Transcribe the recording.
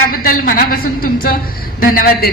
त्याबद्दल मनापासून तुमचं धन्यवाद देते.